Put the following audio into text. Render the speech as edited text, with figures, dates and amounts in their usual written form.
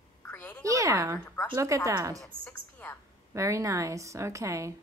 Yeah, look at that. At 6 p.m. Very nice. Okay.